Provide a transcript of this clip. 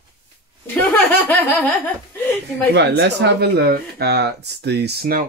Right, let's have a look at the snout.